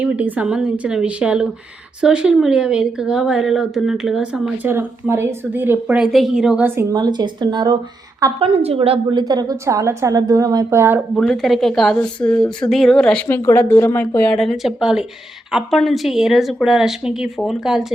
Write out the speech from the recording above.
వీటికి సంబంధించిన విషయాలు సోషల్ మీడియా వేదికగా వైరల్ అవుతున్నట్లుగా సమాచారం. మరి సుధీర్ ఎప్పుడైతే హీరోగా సినిమాలు చేస్తున్నారో అప్పటి నుంచి కూడా బుల్లితెరకు చాలా చాలా దూరం అయిపోయారు. బుల్లితెరకే కాదు, సుధీర్ రష్మికి కూడా దూరం అయిపోయాడని చెప్పాలి. అప్పటి నుంచి ఏ రోజు కూడా రష్మికి ఫోన్ కాల్.